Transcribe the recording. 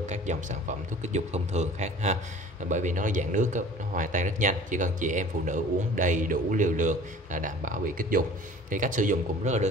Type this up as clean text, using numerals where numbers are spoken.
Các dòng sản phẩm thuốc kích dục thông thường khác ha, bởi vì nó là dạng nước, nó hòa tan rất nhanh, chỉ cần chị em phụ nữ uống đầy đủ liều lượng là đảm bảo bị kích dục. Thì cách sử dụng cũng rất là đơn.